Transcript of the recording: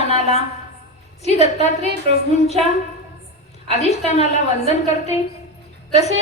श्री दत्तात्रय प्रभूंच्या अधिष्ठानाला वंदन करते. तसे.